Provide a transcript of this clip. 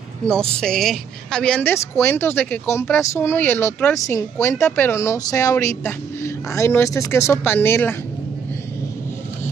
No sé. Habían descuentos de que compras uno y el otro al 50, pero no sé ahorita. Ay, no, este es queso panela.